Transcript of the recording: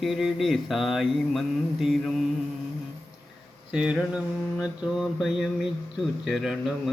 షిరిడి సాయి మందిరం. శరణన్నచో భయమిచ్చు. చరణమ.